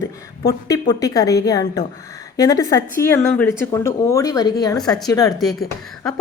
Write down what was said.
പൊട്ടി പൊട്ടി കരയുകയാണ് കേട്ടോ. എന്നിട്ട് സച്ചി എന്നും വിളിച്ചുകൊണ്ട് ഓടി വരികയാണ് സച്ചിയുടെ അടുത്തേക്ക്. അപ്പോൾ